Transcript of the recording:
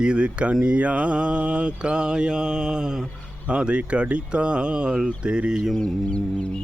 இது கனியா காயா அதை கடித்தால் தெரியும்.